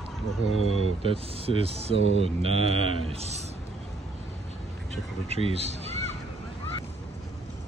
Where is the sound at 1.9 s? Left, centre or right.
Left.